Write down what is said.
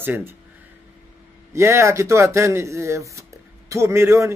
Yeye akitoa 10, 2 million.